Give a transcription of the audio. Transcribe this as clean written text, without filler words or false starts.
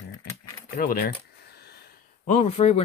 Get over there. Well, I'm afraid we're